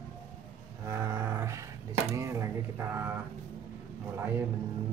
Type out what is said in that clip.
Di sini lagi kita mulai.